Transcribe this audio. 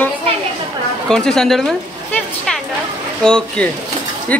कौन से स्टैंडर्ड में? 5th standard. Okay. ये।